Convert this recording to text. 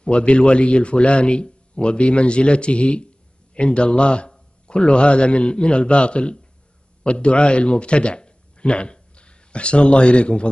وبالولي الفلاني وبمنزلته عند الله، كل هذا من الباطل والدعاء المبتدع. نعم. أحسن الله إليكم.